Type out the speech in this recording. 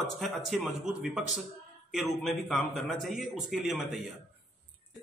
अच्छे मजबूत विपक्ष के रूप में भी काम करना चाहिए, उसके लिए मैं तैयार हूँ।